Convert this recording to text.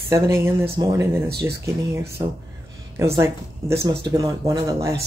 7 a.m. this morning and it's just getting here. So it was like, this must have been like one of the last